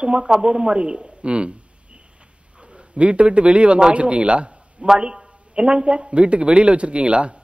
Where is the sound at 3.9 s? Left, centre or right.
Right.